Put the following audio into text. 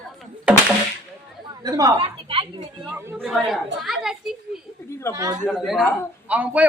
எதுமா? இப்படி வாயா. அவன் போய்.